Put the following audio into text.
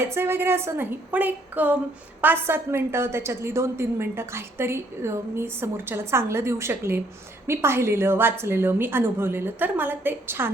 वगैरे असं नाही, पण एक 5-7 मिनटं, त्याच्यातली 2-3 मिनटं काहीतरी मी समोरच्याला चांगलं देऊ शकले, मी पाहिलेलं, वाचलेलं, मी अनुभवलेलं, तर मला ते छान.